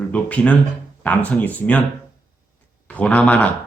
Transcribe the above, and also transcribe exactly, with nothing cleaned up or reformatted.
높이는 남성이 있으면 보나마나.